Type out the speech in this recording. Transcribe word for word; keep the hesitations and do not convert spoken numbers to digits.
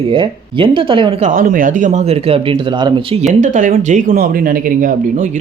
எந்த தலைவனுக்கு ஆளுமை அதிகமாக இருக்கு அப்படின்றதுல ஆரம்பிச்சு எந்த தலைவன் ஜெயிக்கணும் அப்படின்னு நினைக்கிறீங்க அப்படின்னு.